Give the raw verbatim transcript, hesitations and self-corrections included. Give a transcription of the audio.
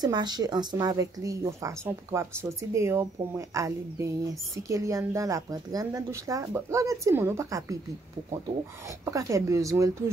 Se mache ansanm avèk li yon fason pou kapab soti deyò pou mwen ale benyen. Si ke li anndan, l ap rantre anndan douch la. Bon, lè w gen timoun, ou pa ka pipi pou kont ou, ou pa ka fè bezwen l toujou.